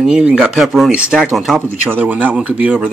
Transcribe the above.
And you even got pepperoni stacked on top of each other when that one could be over